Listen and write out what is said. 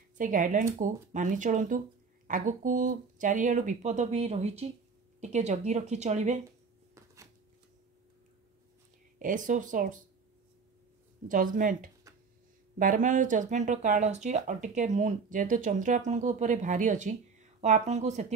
ସେ ଗାଇଡ଼ଲାଇନ୍କୁ ମାନି ଚଳନ୍ତୁ। ଆଗକୁ ଚାରିଆଡ଼ୁ ବିପଦ ବି ରହିଛି, ଟିକେ ଜଗି ରଖି ଚଳିବେ। Ace of swords, judgement, ବାରମ୍ବାର ଜଜମେଣ୍ଟର କାର୍ଡ଼ ଆସୁଛି। ଆଉ ଟିକେ ମୁନ୍, ଯେହେତୁ ଚନ୍ଦ୍ର ଆପଣଙ୍କ ଉପରେ ଭାରି ଅଛି ଓ ଆପଣଙ୍କୁ ସେଥି।